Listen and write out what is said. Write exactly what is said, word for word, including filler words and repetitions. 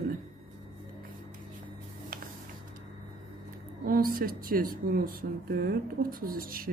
on səkkiz vurulsun dörd, otuz iki.